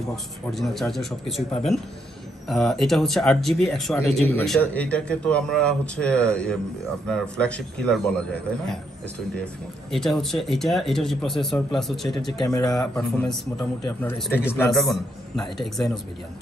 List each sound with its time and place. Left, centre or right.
0.1 s speech: centre
9.4 s speech: centre
12.3 s speech: centre
12.6 s speech: centre